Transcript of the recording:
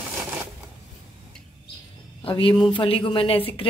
अब ये मूंगफली को मैंने ऐसे